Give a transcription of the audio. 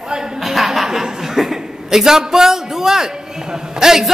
Example, do what?